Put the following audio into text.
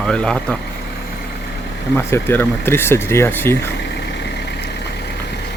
આવેલા હતા. એમાંથી અત્યારે અમે 30 જ રહ્યા છીએ.